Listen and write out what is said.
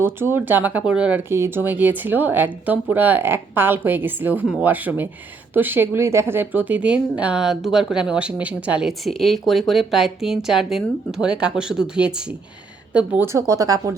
প্রচুর জামা কাপড় আর কি জমে গিয়েছিল, একদম পুরা এক পাল হয়ে গেছিলো ওয়াশরুমে। তো সেগুলোই দেখা যায় প্রতিদিন দুবার করে আমি ওয়াশিং মেশিন চালিয়েছি। এই করে করে প্রায় 3-4 দিন ধরে কাপড় শুধু ধুয়েছি। তো বোঝো কত কাপড়।